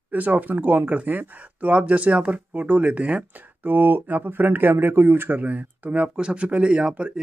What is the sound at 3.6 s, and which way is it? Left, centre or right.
Speech, right.